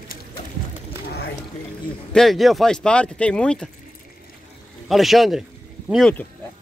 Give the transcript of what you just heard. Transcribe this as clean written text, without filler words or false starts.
Ai, perdi. Perdeu, faz parte, tem muita. Alexandre, Nilton.